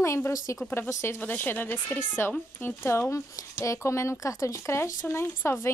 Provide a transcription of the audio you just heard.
Lembro o ciclo pra vocês, vou deixar na descrição. Então, como é no cartão de crédito, né? Só vem.